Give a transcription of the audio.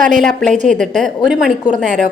തലയിൽ അപ്ലൈ ചെയ്തിട്ട് 1 മണിക്കൂർ നേരം.